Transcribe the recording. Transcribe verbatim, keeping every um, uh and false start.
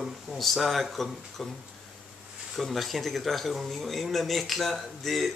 Con S A C, con, con, con la gente que trabaja conmigo, es una mezcla de